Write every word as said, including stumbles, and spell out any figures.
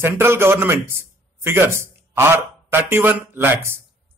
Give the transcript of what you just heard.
Central government's figures are thirty-one lakhs.